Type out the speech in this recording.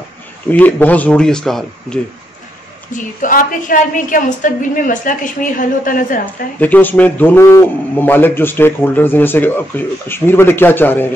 तो ये बहुत ज़रूरी है इसका हल। जी। जी, तो आपके ख्याल में क्या मुस्तकबिल में मसला कश्मीर हल होता नज़र आता है? देखिए, उसमें दोनों ममालिक जो स्टेक होल्डर्स हैं, जैसे कश्मीर वाले क्या चाह रहे हैं।